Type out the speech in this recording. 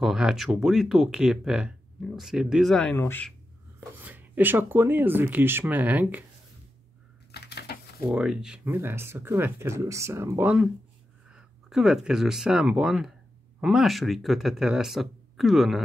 A hátsó borítóképe, nagyon szép dizájnos. És akkor nézzük is meg, hogy mi lesz a következő számban. A következő számban a második kötete lesz a különös.